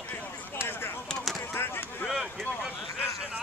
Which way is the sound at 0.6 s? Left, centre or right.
Left.